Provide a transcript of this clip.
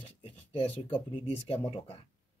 Teso ikapun idis ke emotoka.